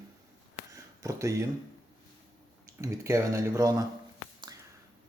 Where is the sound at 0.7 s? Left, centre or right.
Centre.